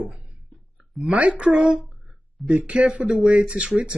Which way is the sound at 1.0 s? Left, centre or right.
Right.